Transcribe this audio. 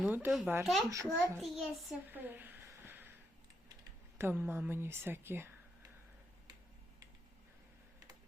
Верхню шуфляду. Я собі. Там мамині всякі.